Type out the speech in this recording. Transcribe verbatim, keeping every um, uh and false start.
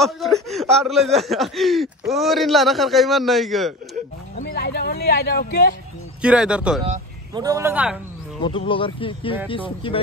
आरोलाय ओरैनो लाना खारखायो मानो इखो। আমি rider, only rider, okay? কি ৰাইডাৰ তই? Moto blogger. মটো ব্লগাৰ। কি কি কি কি?